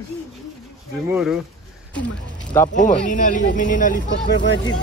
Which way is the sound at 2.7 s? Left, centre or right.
Left.